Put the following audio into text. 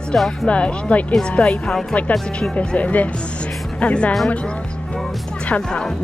Stuff merch like is £30, like that's the cheapest of this, and then £10.